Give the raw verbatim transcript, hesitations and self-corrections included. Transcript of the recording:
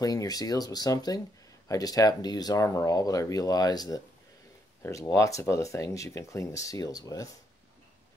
Clean your seals with something. I just happen to use Armor All, but I realize that there's lots of other things you can clean the seals with.